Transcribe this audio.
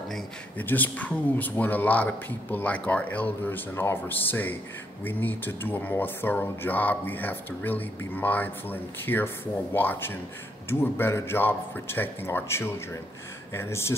It just proves what a lot of people like our elders and others say. We need to do a more thorough job. We have to really be mindful and care for, watch, and do a better job of protecting our children. And it's just